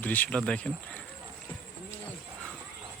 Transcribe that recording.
দৃশ্যটা দেখেন।